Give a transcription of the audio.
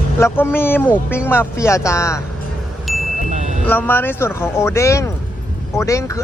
แล้วก็มีหมูปิ้งมาเฟียจ้า เรามาในส่วนของโอเด้ง โอเด้งคือ